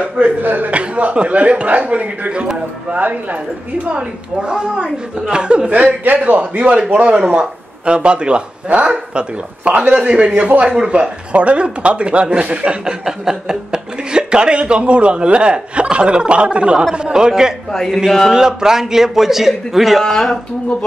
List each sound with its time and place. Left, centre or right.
0.2 s a woman's voice: right
0.7 s a woman's voice: right
3.9 s speech: right
6.1 s speech: right
7.2 s speech: right
13.0 s a man's voice: centre
20.0 s speech: centre